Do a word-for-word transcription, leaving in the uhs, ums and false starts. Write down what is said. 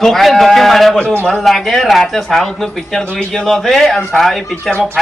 ધોકે ધોકે માર્યા બોલ. તું મન લાગે રાતે સાઉથ નું પિક્ચર જોઈ ગયેલો છે અને સા- એ પિક્ચરમાં.